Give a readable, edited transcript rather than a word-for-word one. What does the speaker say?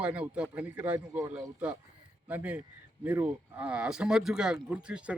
అని అవుతా, పనికిరాని వాళ్ళు అవుతా, నన్ను మీరు అసమర్థుగా గుర్తిస్తారు.